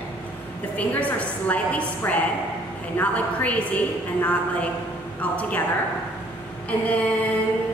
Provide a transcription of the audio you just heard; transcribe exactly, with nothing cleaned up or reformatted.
The fingers are slightly spread, okay, not like crazy and not like all together. And then